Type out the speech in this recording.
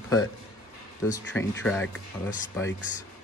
Put those train track spikes.